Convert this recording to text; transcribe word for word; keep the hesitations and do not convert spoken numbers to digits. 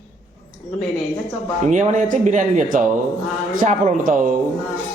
నేనేం చేస్తాబ్బా? ఇంకేమైనా తెచ్చి బిర్యానీ తెచ్చావు, చేపలు వండుతావు.